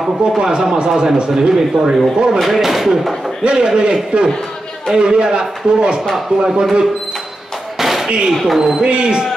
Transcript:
Kun koko ajan samassa asennossa, niin hyvin torjuu. 3 vedetty, 4 vedetty, ei vielä tulosta, tuleeko nyt? Ei tullut. 5.